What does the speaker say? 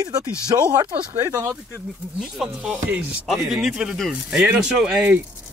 Dat hij zo hard was geweest, dan had ik dit niet van tevoren. Jezus, had ik dit niet willen doen. En jij nog zo, hé.